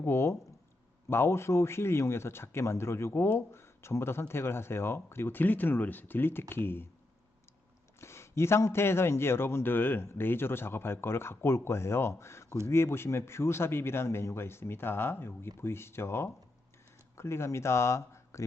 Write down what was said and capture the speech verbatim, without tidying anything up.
그리고 마우스 휠 이용해서 작게 만들어주고 전부 다 선택을 하세요. 그리고 delete 눌러주세요. Delete 키. 이 상태에서 이제 여러분들 레이저로 작업할 거를 갖고 올 거예요. 그 위에 보시면 view 삽입이라는 메뉴가 있습니다. 여기 보이시죠? 클릭합니다. 그리고